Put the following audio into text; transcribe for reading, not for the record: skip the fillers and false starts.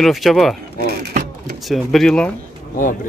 Тонировка bor. Bir yil. Ha, bir.